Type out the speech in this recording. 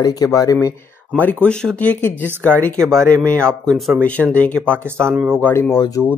गाड़ी के बारे में हमारी कोशिश होती है कि जिस गाड़ी के बारे में आपको इन्फॉर्मेशन दें कि पाकिस्तान में वो गाड़ी मौजूद।